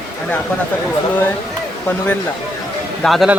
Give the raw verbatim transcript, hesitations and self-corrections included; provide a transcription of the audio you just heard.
आणि आपण आता पोहोचलोय पनवेलला. दादाला.